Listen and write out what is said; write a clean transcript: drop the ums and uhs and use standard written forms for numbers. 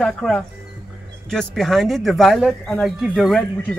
Chakra just behind it, the violet, and I give the red, which is